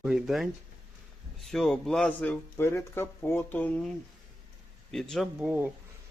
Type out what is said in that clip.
Другий день. Все облазив перед капотом, під жабо.